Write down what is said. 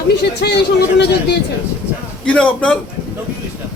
আপনি স্বেচ্ছায় এই সংগঠনে যোগ দিয়েছেন? কি নাম আপনার?